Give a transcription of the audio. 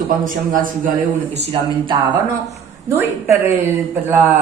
Quando siamo andati sul galeone che si lamentavano, noi per la